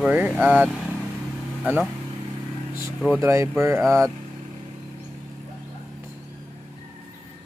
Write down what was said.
At ano? Screwdriver at.